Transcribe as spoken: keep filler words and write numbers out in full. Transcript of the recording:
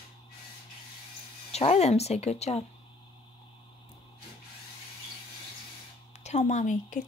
Try them. Say good job. Tell mommy, good.